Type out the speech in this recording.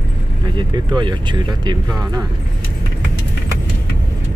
Là chỉ thứ tôi giờ trừ đó tìm lo nè.